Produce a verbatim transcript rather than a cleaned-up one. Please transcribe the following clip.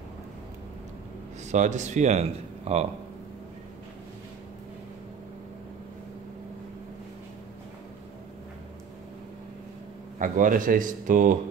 Só desfiando, ó. Agora já estou.